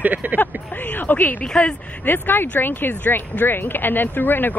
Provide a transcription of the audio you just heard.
Okay, because this guy drank his drink and then threw it in a